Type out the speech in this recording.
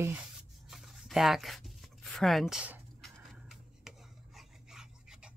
Back, front.